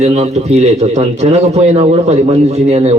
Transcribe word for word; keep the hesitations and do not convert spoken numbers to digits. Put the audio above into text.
తిన్నట్టు ఫీల్ అవుతుంది. తను తినకపోయినా కూడా పది మంది తిని అనే.